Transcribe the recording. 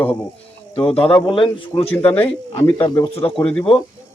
হব। তো দাদা বললেন কোনো চিন্তা নেই, আমি তার ব্যবস্থাটা করে দিব।